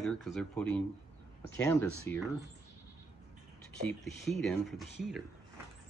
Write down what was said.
Because they're putting a canvas here to keep the heat in for the heater.